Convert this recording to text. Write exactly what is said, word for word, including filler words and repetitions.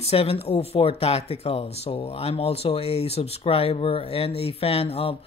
seven oh four Tactical. So I'm also a subscriber and a fan of